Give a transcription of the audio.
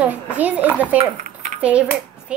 So his is the favorite.